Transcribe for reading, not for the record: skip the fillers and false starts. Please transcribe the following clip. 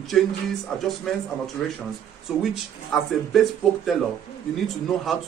Changes, adjustments, and alterations. So which, as a bespoke tailor, you need to know how to.